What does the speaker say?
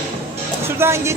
Şuradan geç.